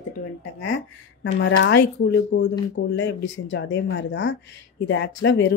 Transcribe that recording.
எடுத்துகிட்டு வந்துட்டேங்க. நம்ம ராகி கூழ் கோதுமை கூழில் எப்படி செஞ்சோம் அதே மாதிரி தான் இது. ஆக்சுவலாக வெறும்.